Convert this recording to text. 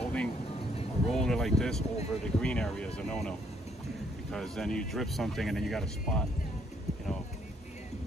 Holding a roller like this over the green area is a no-no, because then you drip something and then you got a spot, you know.